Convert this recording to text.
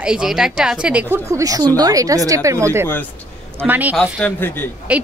এই যে এটা একটা আছে, দেখুন খুবই সুন্দর, এটা স্টেপের মধ্যে, মানে ফার্স্ট টাইম থেকেই।